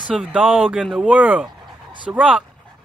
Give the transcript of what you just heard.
Dog in the world. Ciroc.